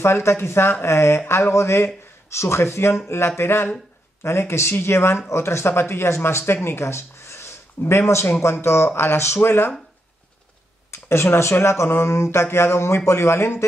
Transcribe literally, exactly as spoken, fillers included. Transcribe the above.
Falta quizá eh, algo de sujeción lateral, ¿vale? Que sí llevan otras zapatillas más técnicas. Vemos en cuanto a la suela, es una suela con un taqueado muy polivalente.